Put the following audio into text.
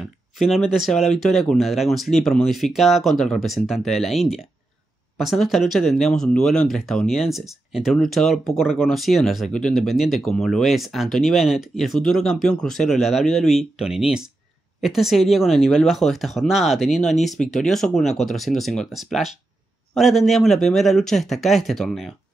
Finalmente se va la victoria con una Dragon Sleeper modificada contra el representante de la India. Pasando esta lucha tendríamos un duelo entre estadounidenses, entre un luchador poco reconocido en el circuito independiente como lo es Anthony Bennett y el futuro campeón crucero de la WWE, Tony Nese. Esta seguiría con el nivel bajo de esta jornada, teniendo a Nese victorioso con una 450 Splash. Ahora tendríamos la primera lucha destacada de este torneo.